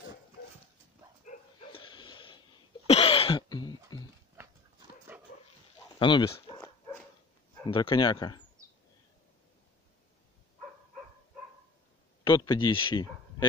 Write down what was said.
Анубис. Драконяка. Тот поди ищи.